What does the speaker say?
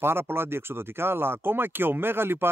Πάρα πολλά αντιοξειδωτικά, αλλά ακόμα και ωμέγα λιπαρά.